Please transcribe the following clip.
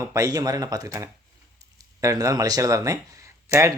பையன் மாதிரி என்னை பார்த்துக்கிட்டாங்க. 2 நாள் மலேசியாவில் தான் இருந்தேன். தேர்ட்.